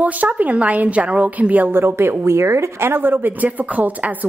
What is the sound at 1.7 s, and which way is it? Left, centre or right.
Speech, right.